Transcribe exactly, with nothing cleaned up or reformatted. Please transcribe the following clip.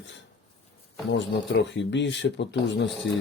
Можна трохи більше потужності.